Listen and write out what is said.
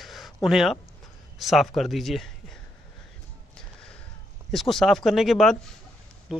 उन्हें आप साफ़ कर दीजिए। इसको साफ़ करने के बाद।